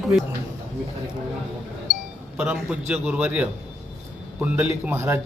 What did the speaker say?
परमपूज्य गुरुवर्य पुंडलिक महाराज.